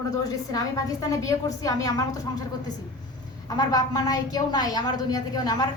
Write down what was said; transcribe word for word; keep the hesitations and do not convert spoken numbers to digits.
কোনো দোষ দিচ্ছি না। আমি পাকিস্তানে বিয়ে করছি, আমি আমার মতো সংসার করতেছি। আমার বাপ মা নাই, কেউ নাই, আমার দুনিয়াতে কেউ নাই। আমার।